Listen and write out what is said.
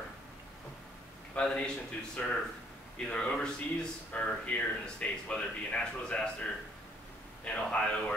By the nation to serve either overseas or here in the States, whether it be a natural disaster in Ohio or